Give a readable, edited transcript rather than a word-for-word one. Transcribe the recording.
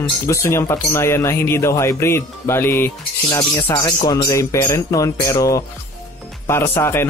Gusto niyang patunayan na hindi daw hybrid. Bali, sinabi niya sa akin kung ano daw yung parent nun, pero para sa akin,